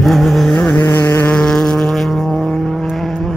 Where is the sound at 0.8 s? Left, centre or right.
Left.